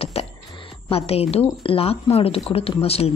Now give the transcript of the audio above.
ಮತ್ತು ಇದು ಲಾಕ್ ಮಾಡೋದು ಕೂಡ ತುಂಬ ಸುಲಭ.